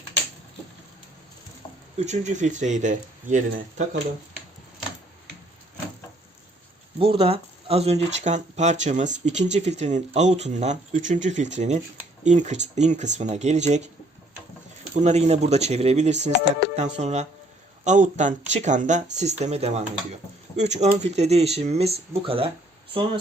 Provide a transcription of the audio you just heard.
Üçüncü filtreyi de yerine takalım. Burada az önce çıkan parçamız ikinci filtrenin out'undan üçüncü filtrenin in kısmına gelecek. Bunları yine burada çevirebilirsiniz taktıktan sonra. Out'tan çıkan da sisteme devam ediyor. 3 ön filtre değişimimiz bu kadar. Sonra.